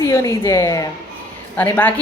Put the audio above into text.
ની જેમ. અને બાકી.